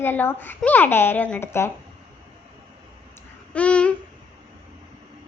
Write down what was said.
നീ ആ ഡയറി ഒന്നെടുത്തേ.